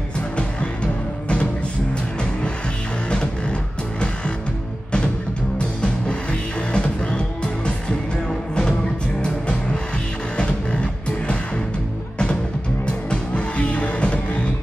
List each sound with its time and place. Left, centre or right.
5.6 s music: left
9.2 s music: centre
12.8 s music: left